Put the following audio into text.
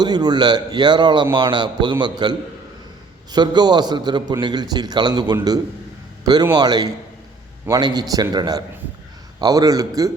பகுதியில் உள்ள ஏராளமான பொதுமக்கள் சொர்க்கவாசல் திறப்பு நிகழ்ச்சியில் கலந்து கொண்டு பெருமாளை வணங்கிச் சென்றனர். அவர்களுக்கு.